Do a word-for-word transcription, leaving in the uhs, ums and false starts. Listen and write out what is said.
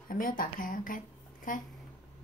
还没有打开啊，开开。